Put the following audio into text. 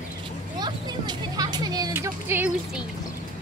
Worst thing that could happen in a Doctor Who scene.